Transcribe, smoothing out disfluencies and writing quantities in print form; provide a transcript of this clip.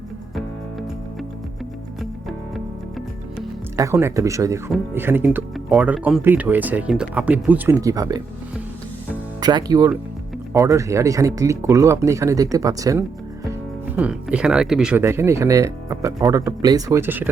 এখন একটা বিষয় দেখুন, এখানে কিন্তু অর্ডার কমপ্লিট হয়েছে, কিন্তু আপনি বুঝবেন কিভাবে? Track your order here, এখানে ক্লিক করলেও আপনি এখানে দেখতে পাচ্ছেন। এখানে আরেকটি বিষয় দেখেন, এখানে আপনার অর্ডারটা প্লেস হয়েছে সেটা।